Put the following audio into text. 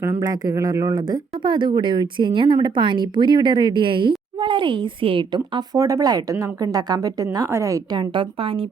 Black കളറിലുള്ളത്. അപ്പോൾ അതുകൂടെ ഒഴിച്ച് കഴിഞ്ഞാൽ നമ്മുടെ പാനിപ്പൂരി ഇവിടെ റെഡിയായി. വളരെ ഈസി ആയിട്ടും അഫോർഡബിൾ ആയിട്ടും നമുക്ക് ഉണ്ടാക്കാൻ പറ്റുന്ന ഒരു ഐറ്റമാണ് കേട്ടോ.